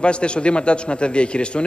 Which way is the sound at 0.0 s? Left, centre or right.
Left.